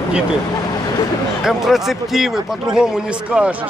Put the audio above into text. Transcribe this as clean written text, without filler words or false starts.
Діти. Контрацептиви, по-другому не скажешь.